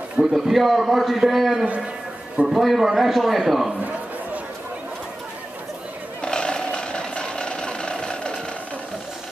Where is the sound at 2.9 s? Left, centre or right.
Centre.